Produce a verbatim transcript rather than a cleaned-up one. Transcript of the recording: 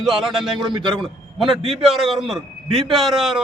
అలాంటి అన్యాయం కూడా మీకు జరగకుండా. మొన్న డిపిఆర్ గారు ఉన్నారు. డిపిఆర్.